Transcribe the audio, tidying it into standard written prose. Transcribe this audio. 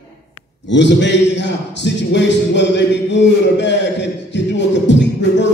It was amazing how situations, whether they be good or bad, can do a complete reverse.